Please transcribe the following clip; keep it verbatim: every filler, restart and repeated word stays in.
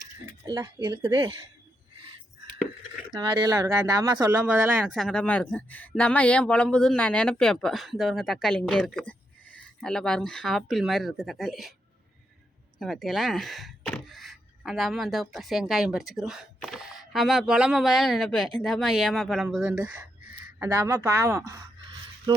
எல்லாம் இழுக்குது. இந்த மாதிரியெல்லாம் இருக்கும். அந்த அம்மா சொல்லும் போதெல்லாம் எனக்கு சங்கடமாக இருக்கும். இந்த அம்மா ஏன் புலம்புதுன்னு நான் நினைப்பேன். அப்போ இந்த பாருங்க, தக்காளி இங்கே இருக்குது. நல்லா பாருங்கள், ஆப்பிள் மாதிரி இருக்குது தக்காளி. பார்த்தீங்களா? அந்த அம்மா அந்த வெங்காயம் பறிச்சுக்கிறோம். அம்மா புலம்பும் போதெல்லாம் நினைப்பேன், இந்த அம்மா ஏம்மா புலம்புதுன்ட்டு. அந்த அம்மா பாவம்.